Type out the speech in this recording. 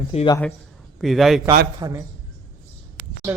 થઈ જાય, પછી જાય કારખાને.